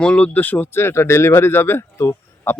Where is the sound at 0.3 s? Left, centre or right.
Left.